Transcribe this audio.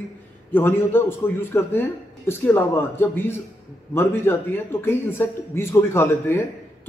जो हनी होता है उसको यूज करते हैं। इसके अलावा जब बीज मर भी जाती हैं तो कई इंसेक्ट बीज को भी खा लेते हैं। तो